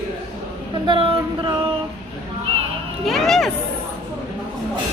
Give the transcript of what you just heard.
흔들어, 흔들어. Yes!